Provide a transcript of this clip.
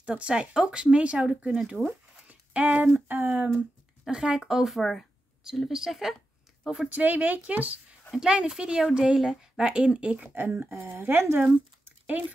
Dat zij ook mee zouden kunnen doen. En dan ga ik over, zullen we zeggen, over 2 weekjes een kleine video delen waarin ik een random een